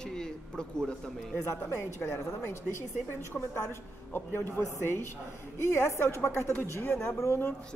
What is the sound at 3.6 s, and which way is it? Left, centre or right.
A woman's voice, left.